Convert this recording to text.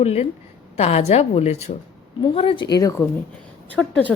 বললেন, তা যা বলেছ, মহারাজ এরকমই ছোট্ট।